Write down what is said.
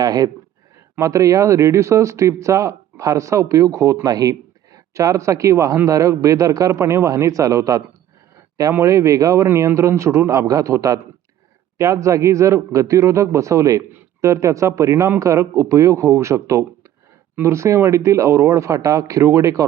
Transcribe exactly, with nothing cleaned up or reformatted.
आहेत. मात्र या रेड्युसर स्ट्रीपचा फारसा उपयोग होत नाही. चारचाकी वाहनधारक बेदरकारपणे वाहने चालवतात. त्यामुळे वेगावर नियंत्रण सुटून अपघात होतात. त्याच जागी जर गतिरोधक बसवले तर त्याचा परिणामकारक उपयोग होऊ शकतो. नृसिंहवाडीतील औरवाड फाटा, खिरुगडे.